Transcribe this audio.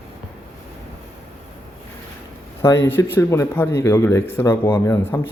사인 17분의 8이니까 여기를 x라고 하면